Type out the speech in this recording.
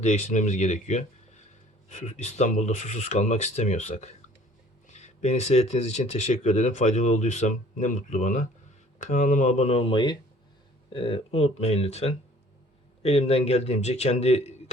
Değiştirmemiz gerekiyor. İstanbul'da susuz kalmak istemiyorsak. Beni seyrettiğiniz için teşekkür ederim. Faydalı olduysam ne mutlu bana. Kanalıma abone olmayı unutmayın lütfen. Elimden geldiğince kendi